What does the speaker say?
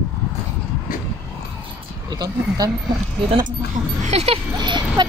Ikaw na, na. Dito na ako. Ba't